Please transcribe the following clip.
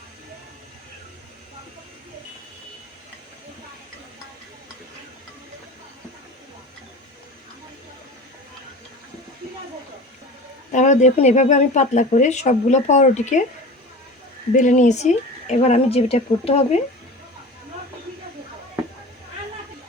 তারপরে দেখুন, এভাবে আমি পাতলা করে সবগুলো পাউরুটিকে বেলে নিয়েছি। এবার আমি যেটা করতে হবে,